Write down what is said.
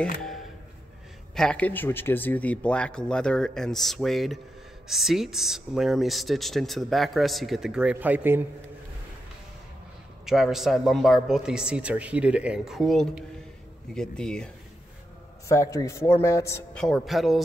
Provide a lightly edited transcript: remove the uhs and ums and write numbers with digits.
Package, which gives you the black leather and suede seats, Larami stitched into the backrest. You get the gray piping. Driver's side lumbar, both these seats are heated and cooled. You get the factory floor mats, power pedals.